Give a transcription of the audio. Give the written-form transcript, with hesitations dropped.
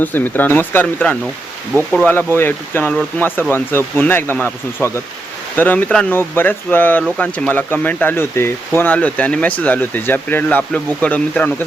नमस्ते मित्रांनो, नमस्कार मित्रांनो, बोकडवाला भाऊ या यूट्यूब चॅनलवर तुम्हा सर्वांचं पुन्हा एकदा मनापासून स्वागत. तर मित्रांनो, बऱ्याच लोकांचे मला कमेंट आले होते, फोन आले होते आणि मेसेज आले होते. ज्या पिरियडला आपले बोकड मित्रांनो कसं.